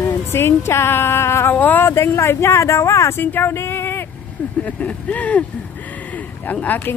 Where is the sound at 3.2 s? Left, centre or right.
Left.